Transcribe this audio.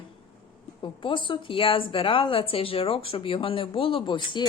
В посуд я збирала цей жирок, щоб його не було, бо всі